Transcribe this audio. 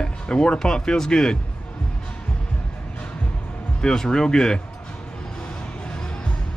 The water pump feels good. Feels real good.